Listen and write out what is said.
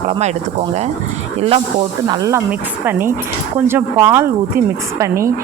எடுத்துக்கோங்க. எல்லாம் போட்டு நல்லா மிக்ஸ் பண்ணி கொஞ்சம் பால் ஊற்றி மிக்ஸ் பண்ணி.